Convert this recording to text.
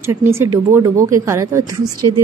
चटनी से डुबो डुबो के खा रहा था। और दूसरे दिन।